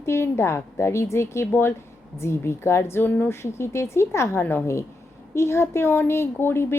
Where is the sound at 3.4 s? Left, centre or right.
Left.